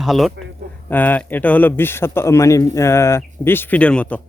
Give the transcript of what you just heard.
হালট, এটা হলো 20 শতক, মানে 20 ফিটের মতো।